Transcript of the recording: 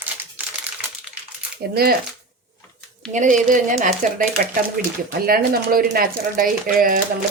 എന്ന് ഇങ്ങനെ ചെയ്ത് കഴിഞ്ഞാൽ നാച്ചുറൽ ഡൈ പെട്ടെന്ന് പിടിക്കും. അല്ലാണ്ട് നമ്മളൊരു നാച്ചുറൽ ഡൈ നമ്മൾ